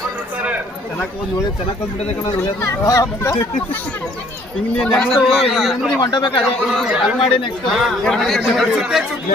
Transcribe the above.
ಚೆನ್ನಾಗಿ ಒಂದು ಒಳ್ಳೆ ಚೆನ್ನಾಗಿ ಕಲ್ತ್ಬಿಟ್ಟಿದೆ ಕಣ. ಹಿಂಗೆ ನೆಕ್ಸ್ಟ್ ಹಿಂಗೆ ನೀವು ಹೊಂಟಬೇಕು, ಅದೇ ಹಂಗೆ ಮಾಡಿ ನೆಕ್ಸ್ಟ್.